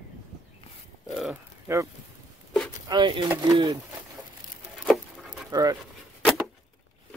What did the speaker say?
Yep. I am good. Alright.